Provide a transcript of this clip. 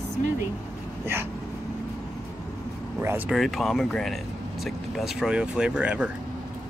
Smoothie. Yeah. Raspberry pomegranate. It's like the best froyo flavor ever.